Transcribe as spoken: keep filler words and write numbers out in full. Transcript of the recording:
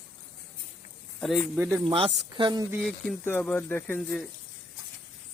আর এই বেডের মাঝখান দিয়ে কিন্তু আবার দেখেন যে।